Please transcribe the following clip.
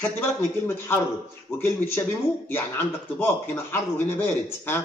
خدت بالك من كلمة حر وكلمه chabimaud؟ يعني عندك طباق، هنا حر وهنا بارد. ها.